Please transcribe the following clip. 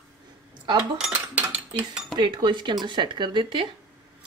अब इस प्लेट को इसके अंदर सेट कर देते हैं।